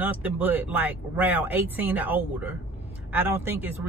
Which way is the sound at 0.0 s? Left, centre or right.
Centre.